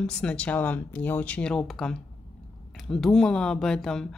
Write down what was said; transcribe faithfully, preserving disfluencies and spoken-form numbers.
Сначала я очень робко думала об этом.